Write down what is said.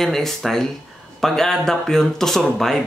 Yan style, pag-adapt yun to survive.